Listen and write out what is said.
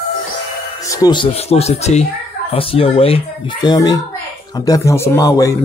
Exclusive, exclusive T. Hustle your way. You feel me? I'm definitely hustling my way.